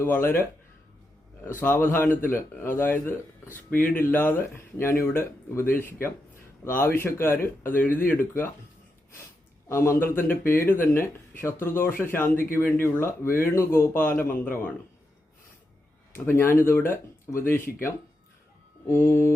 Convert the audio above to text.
വളരെ സാവധാനത്തിൽ, അതായത് സ്പീഡില്ലാതെ ഞാനിവിടെ ഉപദേശിക്കാം. അത് ആവശ്യക്കാർ അത് എഴുതിയെടുക്കുക. ആ മന്ത്രത്തിന്റെ പേര് തന്നെ ശത്രുദോഷ ശാന്തിക്ക് വേണ്ടിയുള്ള വേണുഗോപാല മന്ത്രമാണ്. അപ്പം ഞാനിതിവിടെ ഉപദേശിക്കാം.